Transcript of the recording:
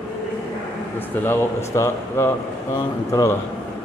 De este lado está la entrada.